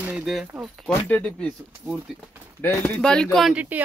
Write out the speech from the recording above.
ಇದೆ. Quantity piece ಪೂರ್ತಿ daily bulk quantity.